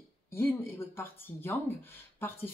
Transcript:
yin et votre partie yang, partie